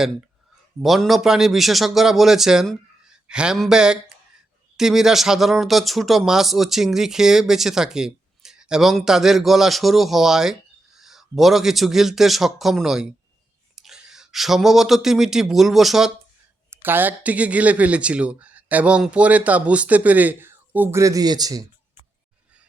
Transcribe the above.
বন্যপ্রাণী বিশেষজ্ঞরা বলেছেন, হ্যাম্পব্যাক তিমিরা সাধারণত ছোট মাছ ও চিংড়ি খেয়ে বেঁচে থাকে এবং তাদের গলা সরু হওয়ায় বড় কিছু গিলতে সক্ষম নয়। সম্ভবত তিমিটি ভুলবশত কায়াকটিকে গিলে ফেলেছিল এবং পরে তা বুঝতে পেরে উগরে দিয়েছে।